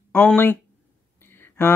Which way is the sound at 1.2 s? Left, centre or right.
Left.